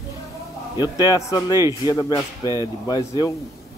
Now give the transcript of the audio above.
Eu tenho essa alergia nas minhas peles, mas eu.